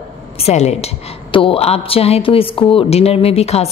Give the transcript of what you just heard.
Salad. तो आप चाहें तो इसको डिनर में भी खा।